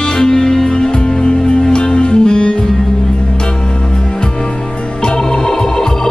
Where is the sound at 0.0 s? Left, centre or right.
Left.